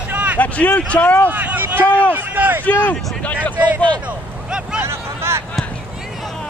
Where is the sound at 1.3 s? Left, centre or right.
Right.